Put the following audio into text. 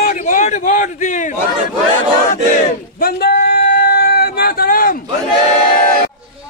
Vote vote দিন, বন্দে মাতরম।